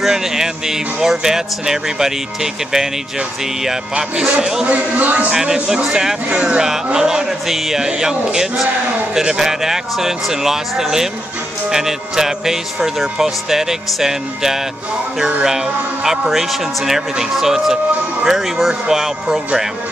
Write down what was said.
And the war vets and everybody take advantage of the poppy sale, and it looks after a lot of the young kids that have had accidents and lost a limb, and it pays for their prosthetics and their operations and everything. So it's a very worthwhile program.